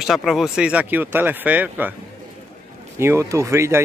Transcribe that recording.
Mostrar para vocês aqui o teleférico, ó, em outro vídeo aí.